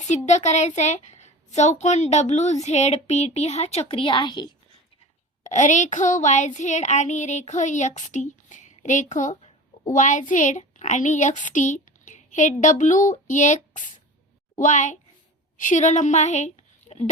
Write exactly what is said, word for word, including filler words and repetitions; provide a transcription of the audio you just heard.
सिद्ध करायचं आहे चौकोन W Z P T हा चक्रीय आहे. रेख वाय झेड आणि रेख एक्स टी, रेख वाय झेड आणि एक्स टी हे W x Y शिरोलंब आहे.